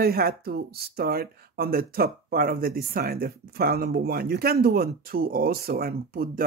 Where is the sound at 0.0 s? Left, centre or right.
Right.